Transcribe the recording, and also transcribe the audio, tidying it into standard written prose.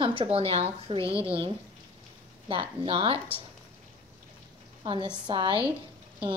Comfortable now creating that knot on the side.